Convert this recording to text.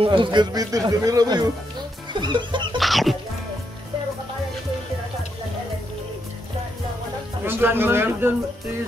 Focus gas Peter, kamera mo yun. Scan man doon.